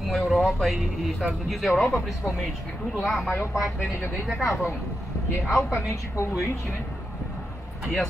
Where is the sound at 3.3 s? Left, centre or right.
Left.